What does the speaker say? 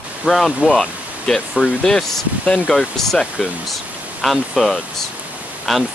Round 1, get through this, then go for seconds, and thirds, and